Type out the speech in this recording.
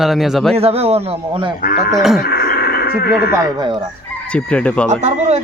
নিয়ে যাবে। নিয়ে যাবে অনেক, তাতে অনেক চিপ রেটে পাবে ভাই ওরা। চিপ রেটে পাবে। আর তারপরে।